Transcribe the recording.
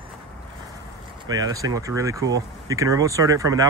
But yeah, this thing looks really cool. You can remote start it from an app.